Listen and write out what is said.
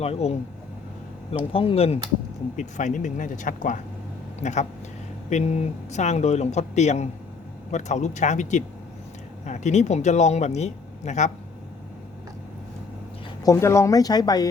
รอยองค์ หลวงพ่อเงิน ผมปิดไฟนิดนึงน่าจะชัดกว่า นะครับ เป็นสร้างโดยหลวงพ่อเตียง วัดเขาลูกช้างพิจิตร ทีนี้ผมจะลองแบบนี้นะครับ ผมจะลองไม่ใช้ใบ